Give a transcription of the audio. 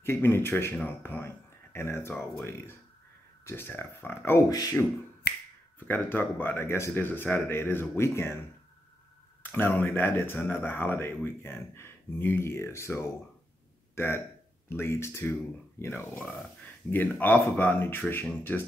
Keep your nutrition on point. And as always, just have fun. Oh, shoot. Forgot to talk about it. I guess it is a Saturday. It is a weekend. Not only that, it's another holiday weekend, New Year's. So that leads to, getting off of our nutrition just